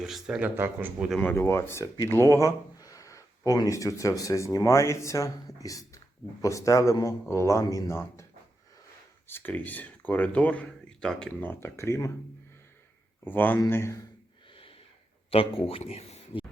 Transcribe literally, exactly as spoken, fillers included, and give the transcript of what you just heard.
Стеля також буде малюватися. Підлога. Повністю це все знімається і постелимо ламінат. Скрізь коридор і та кімната, крім ванни та кухні.